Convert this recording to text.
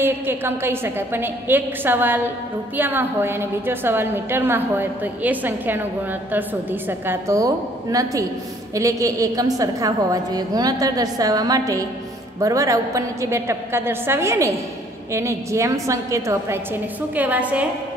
એક એકમ કહી શકાય, પણ એક સવાલ રૂપિયામાં હોય અને બીજો સવાલ મીટરમાં હોય તો એ સંખ્યાનો ગુણોત્તર શોધી શકાતો નથી. એટલે કે એકમ સરખા હોવા જોઈએ. ગુણોત્તર દર્શાવવા માટે, બરાબર, આ ઉપર નીચે બે ટપકા દર્શાવીએ ને, એને જેમ સંકેત વપરાય છે. એને શું કહેવાશે?